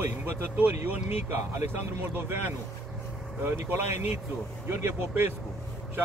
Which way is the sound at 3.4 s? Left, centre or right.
Right.